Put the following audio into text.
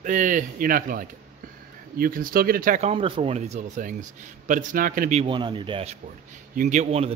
You're not going to like it. You can still get a tachometer for one of these little things, but it's not going to be one on your dashboard. You can get one of the